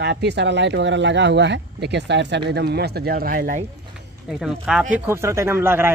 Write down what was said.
काफ़ी सारा लाइट वगैरह लगा हुआ है। देखिए साइड साइड में एकदम मस्त जल रहा है लाइट, एकदम काफ़ी खूबसूरत एकदम लग रहा है।